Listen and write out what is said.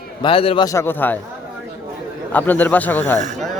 ভাইদের বাসা কোথায়? আপনাদের বাসা কোথায়?